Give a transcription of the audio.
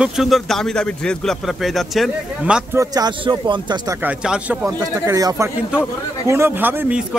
খুব সুন্দর দামি দামি ড্রেসগুলো আপনারা পেয়ে যাচ্ছেন মাত্র 450 টাকায়। 450 টাকার এই অফার কিন্তু কোনোভাবে মিস।